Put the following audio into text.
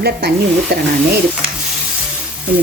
தண்ணி ஊற்றுறேன் நான். இது கொஞ்சம்.